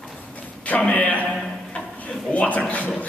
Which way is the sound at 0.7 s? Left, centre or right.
Left.